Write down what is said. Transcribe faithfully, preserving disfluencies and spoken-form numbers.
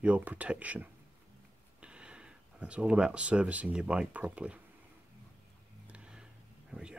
your protection. And it's all about servicing your bike properly. There we go.